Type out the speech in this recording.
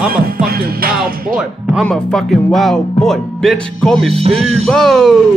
I'm a fucking wild boy. I'm a fucking wild boy. Bitch, call me Steve-O.